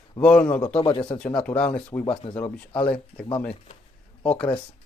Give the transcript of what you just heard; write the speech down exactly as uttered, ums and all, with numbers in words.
Wolno gotować, esencjonalny, naturalny, swój własny zrobić, ale jak mamy okres.